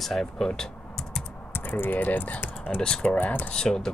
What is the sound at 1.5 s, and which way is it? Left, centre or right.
Speech, left.